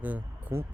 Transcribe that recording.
Kung.